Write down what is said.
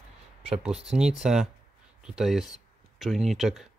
Przepustnicę. Tutaj jest czujniczek.